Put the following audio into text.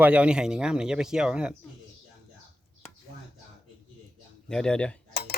พ่อจะเอานี่ให้นี่งามนี่อย่าไปเคี่ยวนะ เดี๋ยวเดี๋ยวเดี๋ยว